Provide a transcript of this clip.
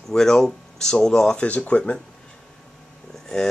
Widow sold off his equipment.